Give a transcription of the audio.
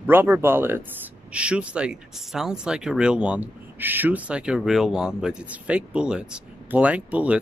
Rubber bullets, shoots like, sounds like a real one, shoots like a real one, but it's fake bullets, blank bullets.